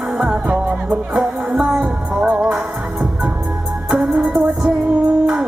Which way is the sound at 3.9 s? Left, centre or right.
Centre.